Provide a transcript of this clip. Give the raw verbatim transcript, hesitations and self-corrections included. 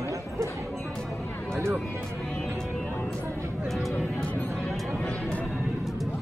Alo.